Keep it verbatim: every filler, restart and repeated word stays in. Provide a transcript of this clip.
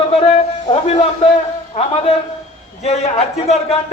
করে অবিলম্বে আমাদের যে আরজিকর কাণ্ডে।